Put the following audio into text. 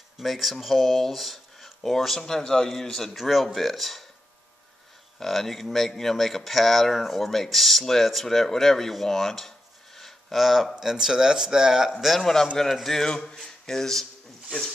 Make some holes, or sometimes I'll use a drill bit. And you can make a pattern or make slits, whatever you want. And so that's that. Then what I'm going to do is, it's